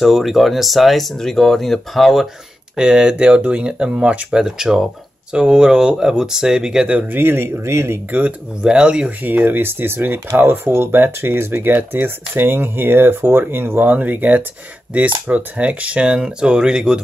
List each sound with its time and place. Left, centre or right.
0.0 s speech: centre
2.7 s speech: centre
4.4 s speech: centre
7.1 s speech: right
8.6 s speech: centre
9.2 s speech: right; by 17.0 s centre